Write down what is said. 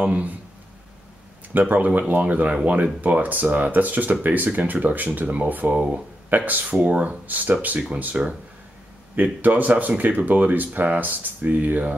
That probably went longer than I wanted, but that's just a basic introduction to the Mopho X4 step sequencer. It does have some capabilities past the